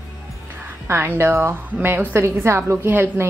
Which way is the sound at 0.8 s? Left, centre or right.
Right.